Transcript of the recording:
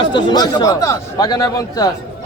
950। পাকা 950।